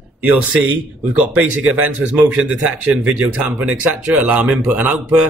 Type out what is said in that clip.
You'll see we've got basic events with motion detection, video tampering, etc., alarm input and output.